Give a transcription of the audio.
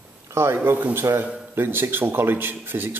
Hi, welcome to Luton Sixth Form College Physics.